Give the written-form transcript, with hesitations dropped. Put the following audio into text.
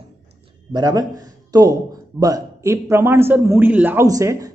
બરાબર? તો એ પ્રમાણસર મૂડી લાવશે.